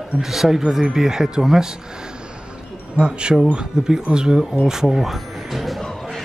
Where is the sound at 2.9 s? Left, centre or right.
Right; by 5.1 s centre.